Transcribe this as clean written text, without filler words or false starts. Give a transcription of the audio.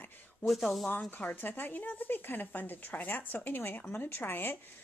With a long card. So I thought, you know, that'd be kind of fun to try that. So anyway, I'm going to try it.